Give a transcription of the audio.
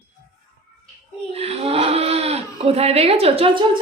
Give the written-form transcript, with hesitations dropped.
কোথায় দেখেছো? চল চল।